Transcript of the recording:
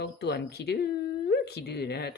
องตวนขี้ดื้อขี้ดื้อนะคะ